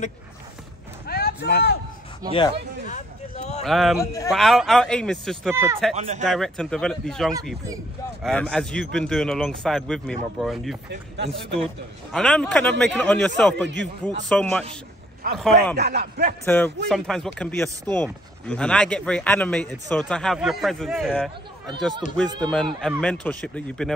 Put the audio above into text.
Yeah. But our aim is just to protect, direct and develop these young people, as you've been doing alongside with me, my bro, and you've installed, and I'm kind of making it on yourself, but you've brought so much calm to sometimes what can be a storm. And I get very animated, so to have your presence here and just the wisdom and mentorship that you've been able